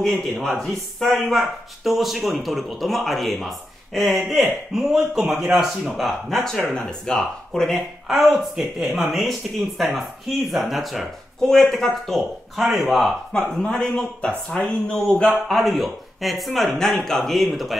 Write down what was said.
現っていうのは、実際は人を主語に取ることもあり得ます。で、もう一個紛らわしいのが、natural なんですが、これね、a をつけて、まあ、名詞的に使います。He's a natural. こうやって書くと、彼は、まあ、生まれ持った才能があるよ。つまり何かゲームとか。